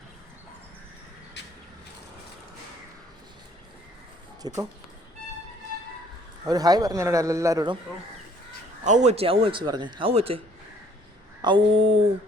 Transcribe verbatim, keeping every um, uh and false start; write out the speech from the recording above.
Chicco, ഒരു hi പറഞ്ഞ എല്ലാവരോടും. ഔ വെച്ചേ, ഔ വെച്ച് പറഞ്ഞേ, ഔ വെച്ചേ, ഔ.